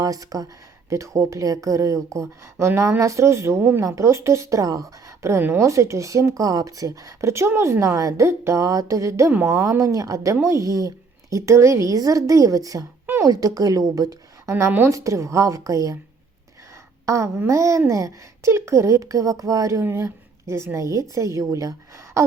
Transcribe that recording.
Ласка, підхоплює Кирилко. Вона в нас розумна, просто страх, приносить усім капці. Причому знає, де татові, де мамині, а де мої. І телевізор дивиться, мультики любить, а на монстрів гавкає. А в мене тільки рибки в акваріумі, зізнається Юля.